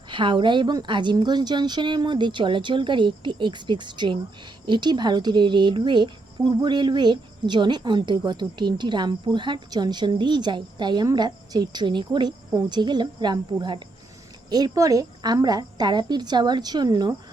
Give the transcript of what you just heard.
হাওড়া এবং আজিমগঞ্জ জংশনের মধ্যে চলাচলকারী একটি এক্সপ্রেস ট্রেন। এটি ভারতীয় রেলওয়ে পূর্ব রেলওয়ের জোনে অন্তর্গত। ট্রেনটি রামপুরহাট জংশন দিয়েই যায়, তাই আমরা সেই ট্রেনে করে পৌঁছে গেলাম রামপুরহাট। এরপরে আমরা তারাপীঠ যাওয়ার জন্য।